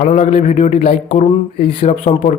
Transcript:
ভালো লাগলে ভিডিওটি লাইক করুন। এই সিরাপ সম্পর্কে।